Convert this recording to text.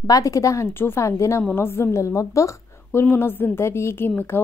بعد كده هنشوف عندنا منظم للمطبخ، والمنظم ده بيجي مكون.